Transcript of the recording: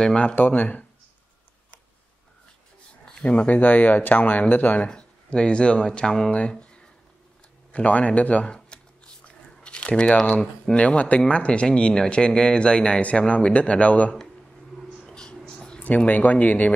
Dây mát tốt này, nhưng mà cái dây ở trong này nó đứt rồi này, dây dương ở trong cái lõi này đứt rồi. Thì bây giờ nếu mà tinh mắt thì sẽ nhìn ở trên cái dây này xem nó bị đứt ở đâu thôi. Nhưng mình có nhìn thì